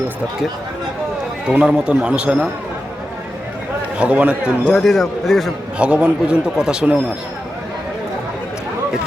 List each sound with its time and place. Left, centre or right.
1.5 s a man's voice: centre
3.9 s a man's voice: centre
4.6 s a man's voice: centre
5.8 s a man's voice: centre